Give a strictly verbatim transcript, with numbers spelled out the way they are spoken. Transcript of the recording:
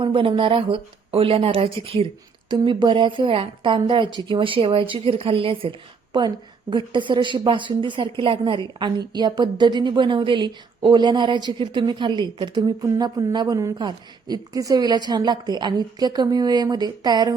आपण बनवणार आहोत ओल्या नारळाची खीर. तुम्ही बऱ्याच वेळा तांदळाची किंवा शेवयाची खीर खाल्ली असेल, पण घट्टसर अशी बासुंदीसारखी लागणारी आणि या पद्धतीने बनवलेली ओल्या नारळाची खीर तुम्ही खाल्ली तर तुम्ही पुन्हा पुन्हा बनवून खाल, इतकी चवीला छान लागते आणि इतक्या कमी वेळेमध्ये तयार.